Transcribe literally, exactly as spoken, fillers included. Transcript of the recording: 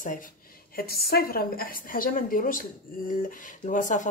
الصيف، حيت في الصيف راه أحسن حاجة ما نديروش الوصفات.